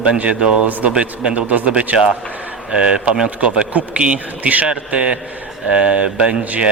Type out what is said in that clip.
Będą do zdobycia pamiątkowe kubki, t-shirty, będzie.